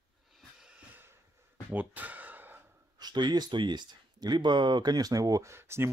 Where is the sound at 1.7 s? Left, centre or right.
Right.